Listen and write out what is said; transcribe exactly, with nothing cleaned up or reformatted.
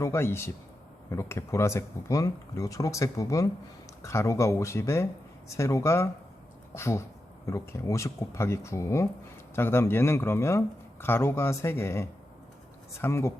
세로가 이십. 이렇게 보라색 부분 그리고 초록색 부분 가로가 오십에 세로가 구, 이렇게 오십 곱하기 구. 자, 그 다음 얘는 그러면 가로가 세 개, 삼 곱하기.